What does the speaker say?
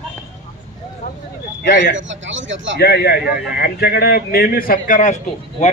या या या या या या. आमच्याकडे नेहमी सत्कार असतो.